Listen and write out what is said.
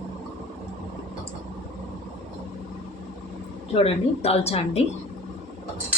చూడండి దాల్చా అండి.